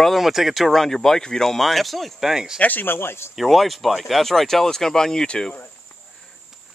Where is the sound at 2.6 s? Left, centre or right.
Left.